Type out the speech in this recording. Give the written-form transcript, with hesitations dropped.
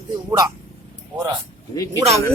இது ஊடா. ஊரா. ஊடா.